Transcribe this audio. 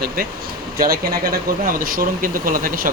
থাকবে। যারা কেনাকাটা করবেন, আমাদের শোরুম কিন্তু খোলা থাকে।